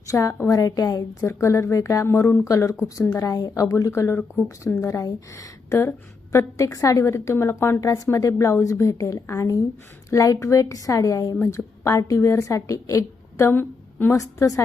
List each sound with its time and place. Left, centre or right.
0.1 s a woman's voice: left
1.2 s a woman's voice: left
11.5 s speech: left
13.5 s a sound: left
14.2 s speech: left